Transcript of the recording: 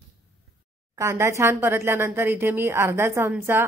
कांदा छान परतल्यानंतर इथे मी अर्धा चमचा